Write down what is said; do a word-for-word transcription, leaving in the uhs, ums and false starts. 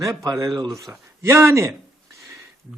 Paralel olursa. Yani.